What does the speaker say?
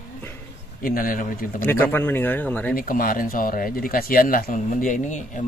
Innalillahi wa inna ilaihi raji'un, teman-teman. Ini kapan meninggalnya kemarin? Ini kemarin sore. Jadi kasihan lah teman-teman, dia ini.